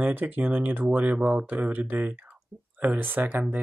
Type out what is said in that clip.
You don't need to worry about every day, every second day.